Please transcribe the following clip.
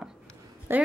There.